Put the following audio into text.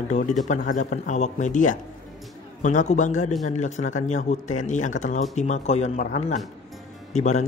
Di depan hadapan awak media, mengaku bangga dengan dilaksanakannya HUT TNI Angkatan Laut di Makoyon Marhanlan, dibarengi